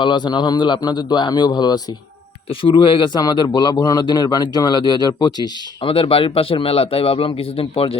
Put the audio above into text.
ভালো আছেন। আলহামদুলিল্লাহ, আপনাদের দোয়ায় আমিও ভালো আছি। তো শুরু হয়ে গেছে আমাদের ভোলা বোরহানউদ্দিনের বাণিজ্য মেলা 2025। আমাদের বাড়ির পাশের মেলা, তাই ভাবলাম কিছুদিন পর যাই।